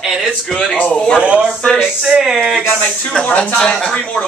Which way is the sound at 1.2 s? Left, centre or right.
Right.